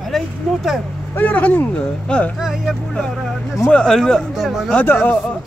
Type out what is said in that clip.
على يد ال notaire. ايوا راه غادي هي قول راه هذا.